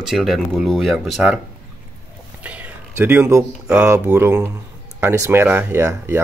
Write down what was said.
Kecil dan bulu yang besar. Jadi untuk burung anis merah ya,